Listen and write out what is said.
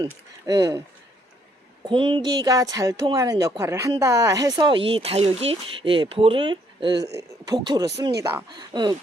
공기가 잘 통하는 역할을 한다 해서 이 다육이 볼을 복토로 씁니다.